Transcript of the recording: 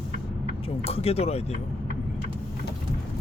좀 크게 돌아야 돼요.